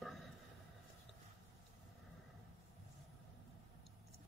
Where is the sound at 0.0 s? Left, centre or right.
Centre.